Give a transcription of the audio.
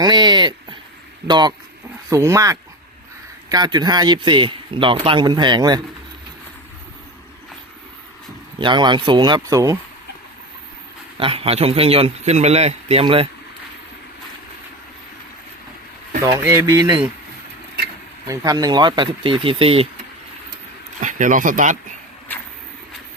นี่ ดอกสูงมาก 9.5 24 ดอกตั้งเป็นแผงเลย ยางหลังสูงครับสูง อ่ะพาชมเครื่องยนต์ขึ้นไปเลย เตรียมเลย 2 AB 1 1,184 cc เดี๋ยวลองสตาร์ท